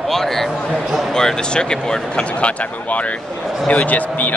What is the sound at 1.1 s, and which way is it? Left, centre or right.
Speech, centre.